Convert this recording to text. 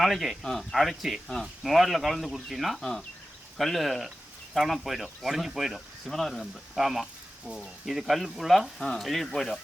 நாளைக்கு அரைச்சி மோரில் கலந்து குடிச்சின்னா கல் தானாக போயிடும், உடஞ்சி போயிடும். சிவனார் வேம்பு. ஆமாம். ஓ. இது கல் ஃபுல்லாக வெளியே போயிடும்.